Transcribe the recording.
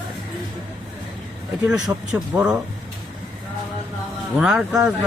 এটি হলো সবচেয়ে বড় গুনার কাজ।